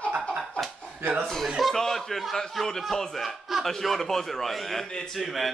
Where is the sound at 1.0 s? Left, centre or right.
Right.